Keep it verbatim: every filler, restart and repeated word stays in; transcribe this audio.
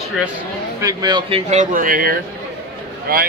Big male king cobra right here. All right.